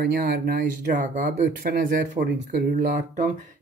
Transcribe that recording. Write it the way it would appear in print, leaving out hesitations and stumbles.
A nyárnál is drágább, 50 000 forint körül láttam.